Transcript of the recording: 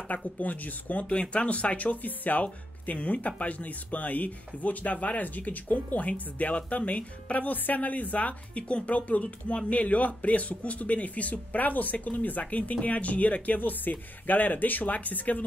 Cupom de desconto, entrar no site oficial, que tem muita página spam aí, e vou te dar várias dicas de concorrentes dela também, para você analisar e comprar o produto com o melhor preço, custo-benefício, para você economizar. Quem tem que ganhar dinheiro aqui é você. Galera, deixa o like, se inscreva no